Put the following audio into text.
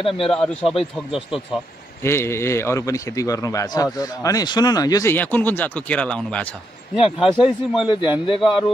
मेरो अरू सबै थोक जस्तो छ। ए ए ए अरू पनि खेती गर्नु भएको छ। अनि सुन्नु न, यो चाहिँ यहाँ कुन कुन जातको केरा लाउनु भएको छ? यहाँ खासै चाहिँ मैले ध्यान दिएको अरू।